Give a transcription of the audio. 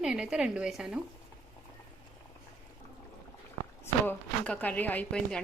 నేనైతే 2 వేసాను. సో ఇంకా కర్రీ అయిపోయింది.